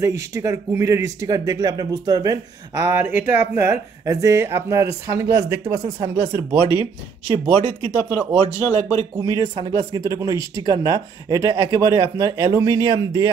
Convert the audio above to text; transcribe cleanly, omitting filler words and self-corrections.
যে স্টিকার, কুমিরের স্টিকার দেখলে আপনি বুঝতে পারবেন। আর এটা আপনার যে আপনার সানগ্লাস দেখতে পাচ্ছেন, সানগ্লাসের বডি, সেই বডিতে কিন্তু আপনার অরিজিনাল একবারে কুমিরের সানগ্লাস, কিন্তু এটা কোনো স্টিকার না, এটা একেবারে আপনার অ্যালুমিনিয়াম দিয়ে।